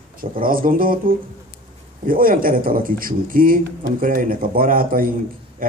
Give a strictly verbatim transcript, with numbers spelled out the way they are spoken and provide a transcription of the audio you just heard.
És akkor azt gondoltuk, hogy olyan teret alakítsunk ki, amikor eljönnek a barátaink,